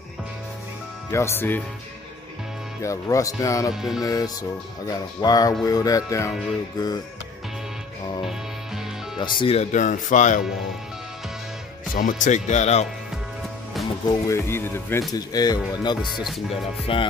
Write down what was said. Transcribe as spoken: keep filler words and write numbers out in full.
Y'all see it. Got rust down up in there, so I gotta wire weld that down real good. Um, y'all see that darn firewall. So I'm gonna take that out. I'm gonna go with either the Vintage Air or another system that I found.